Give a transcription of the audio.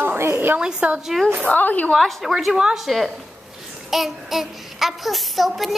You only sell juice? Oh, you washed it. Where'd you wash it? And I put soap in.